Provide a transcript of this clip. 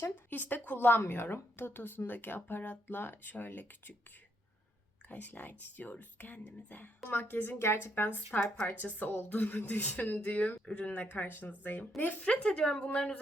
Hiç de kullanmıyorum. Totos'undaki aparatla şöyle küçük kaşlar çiziyoruz kendimize. Bu makyajın gerçekten star parçası olduğunu düşündüğüm ürünle karşınızdayım. Nefret ediyorum bunların.